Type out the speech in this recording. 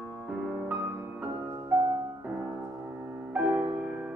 (no speech)